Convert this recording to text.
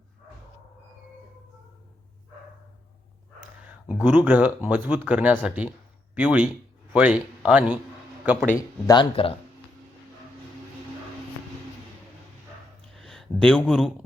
गुरुग्रह मजबूत करण्यासाठी पिवळी फळे आणि कपडे दान करा. देवगुरु.